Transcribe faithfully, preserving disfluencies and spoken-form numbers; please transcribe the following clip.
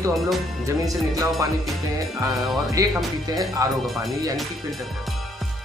तो हम लोग ज़मीन से निकला हुआ पानी पीते हैं और एक हम पीते हैं आर ओ का पानी, यानी कि फ़िल्टर का।